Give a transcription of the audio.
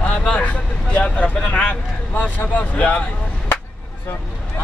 يلا ربنا معاك. ماشي يا باشا. يلا.